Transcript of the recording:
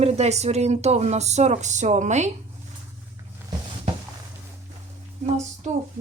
Десь орієнтовно 47-й. Наступний.